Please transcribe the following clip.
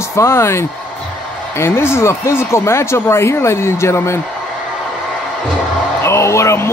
Fine. And this is a physical matchup right here, ladies and gentlemen. Oh, what a